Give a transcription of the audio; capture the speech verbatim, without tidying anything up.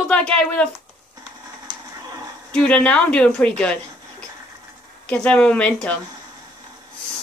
That guy with a... Dude, and now I'm doing pretty good. Get that momentum.